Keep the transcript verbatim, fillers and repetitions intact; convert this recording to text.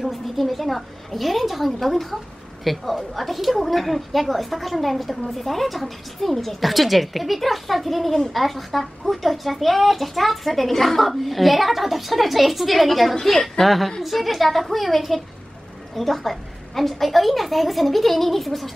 Хүмүүс тийм байлээ нөө. Яриан жоохон ингэ богинохон. Тий. Одоо хэлэх үгнүүд нь яг Стокгольмд амьдардаг хүмүүсээс арай жоохон товчилсан ингэж ярьдаг. Товчилж ярьдаг. Бид нар болохоор тэрийг нь ойлгохдоо хүүтэй учраас тэгээл жалчаа зогсоод байна гэж аахгүй. Яриагаа жоохон товчхон товчхон ярьчих тийм байх гэж ойлгоо. Тий. Жишээлбэл одоо хүн юм ярихэд ингэ байхгүй. Амар энэ бас айгуу сайн. Би тэгээ энийг нэг зүгээр сурч.